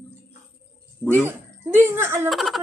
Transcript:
Bulong. Hindi nga alam na.